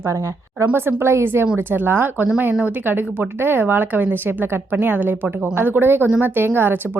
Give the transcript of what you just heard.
பாருங்கள். ரொம்ப சிம்பிளாக ஈஸியாக முடிச்சிடலாம். கொஞ்சமாக எண்ணெய் ஊற்றி கடுகு போட்டுட்டு வாழைக்காய் இந்த ஷேப்பில் கட் பண்ணி அதிலே போட்டுக்கோங்க. அது கூடவே கொஞ்சமாக தேங்காய் அரைச்சி.